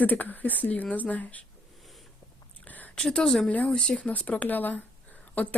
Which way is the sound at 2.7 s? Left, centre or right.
Left.